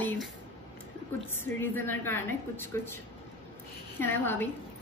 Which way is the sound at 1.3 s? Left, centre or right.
Centre.